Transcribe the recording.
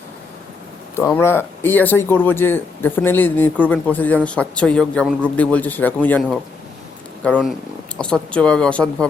তো আমরা এই আশাই করবো যে definitely recruitment process যেন স্বচ্ছই হোক, যেমন গ্রুপ ডি বলছে সেরকমই যেন হোক। কারণ অস্বচ্ছভাবে, অসৎভাবে।